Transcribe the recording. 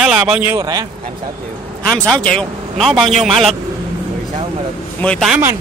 Là bao nhiêu rẻ? 26 triệu. 26 triệu. Nó bao nhiêu mã lực? 16 mã lực. 18 anh.